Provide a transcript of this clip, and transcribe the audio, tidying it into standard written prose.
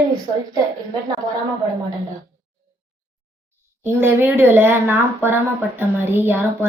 நீ சொல்லிட்ட, இனிமேட்டு நான் பொறாமப்பட மாட்டேன்டா. இந்த வீடியோவில் நான் பொறாமப்பட்ட மாதிரி யாரும்.